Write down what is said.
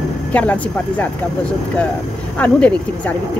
Chiar l-am simpatizat, că am văzut că... A, nu de victimizare,